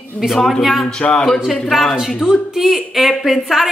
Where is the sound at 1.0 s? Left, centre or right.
Centre.